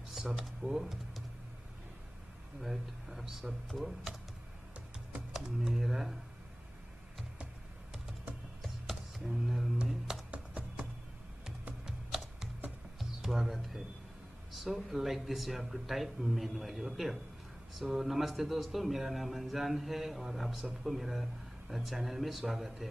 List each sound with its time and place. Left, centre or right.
0.4 s speech: centre
2.6 s speech: centre
5.3 s speech: centre
8.6 s a sound: centre
10.3 s music: right
13.2 s speech: centre
14.5 s a sound: centre
14.9 s speech: centre